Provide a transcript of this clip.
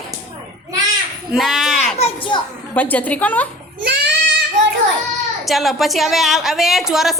નાક. ભજ્જો ત્રિકોણ હોય. ચલો, પછી હવે ચોરસ.